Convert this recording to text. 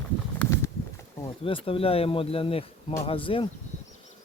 От, виставляємо для них магазин.